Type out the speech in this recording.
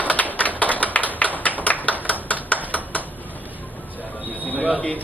ఈ సినిమాకి.